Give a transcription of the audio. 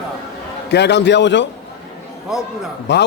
કયા ગામથી આવો છો? ભાવપુરા. ભાવ.